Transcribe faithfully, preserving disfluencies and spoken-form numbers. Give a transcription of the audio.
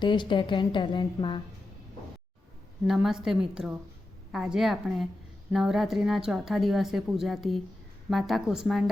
Test tech and ટેલેન્ટમાં નમસ્તે મિત્રો, આજે આપણે નવરાત્રિના ચોથા દિવસે પૂજાતી માતા કુષ્માંડા.